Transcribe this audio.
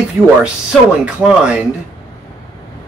If you are so inclined.